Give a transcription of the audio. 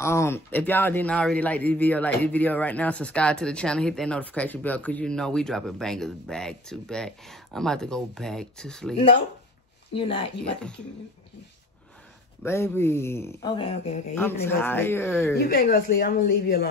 If y'all didn't already like this video, like this video right now. Subscribe to the channel, hit that notification bell, because you know we dropping bangers back to back. I'm about to go back to sleep. No, you're not. You about to keep me. Baby. Okay. I'm tired. You finna go sleep. I'm gonna leave you alone.